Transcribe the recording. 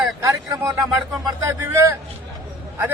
ಕಾರ್ಯಕ್ರಮವನ್ನ ಮಾಡ್ಕೊಂಡು ಬರ್ತಾ ಇದ್ದೀವಿ. ಅದೇ.